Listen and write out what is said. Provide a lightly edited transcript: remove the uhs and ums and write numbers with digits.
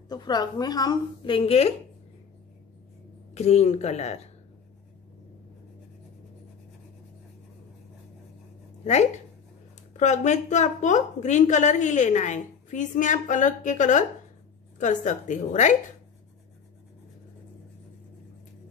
तो फ्रॉग में हम लेंगे green colour, right. Frog में तो आपको ग्रीन कलर ही लेना है, फिश में आप अलग के कलर कर सकते हो, राइट।